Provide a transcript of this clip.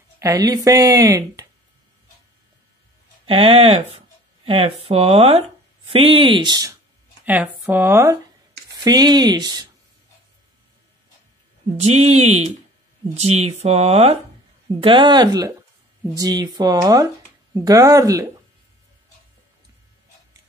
Elephant. F, F for fish. F for fish. G, G for girl. G for girl.